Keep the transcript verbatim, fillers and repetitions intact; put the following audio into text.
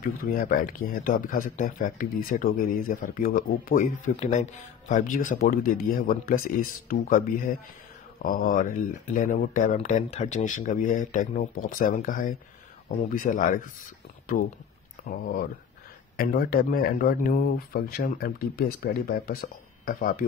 के थ्रू यहाँ पर ऐड किए हैं। तो आप दिखा सकते हैं फैक्ट्री रीसेट हो गई, raise F R P हो गया, Oppo A fifty nine five G का सपोर्ट भी दे दिया है, one plus S to का भी है और Lenovo tab M ten third generation का भी है, techno pop seven का है और Mobicel are x pro. और एंड्रॉयड टैब में Android new function M T P S P I D bypass F R P।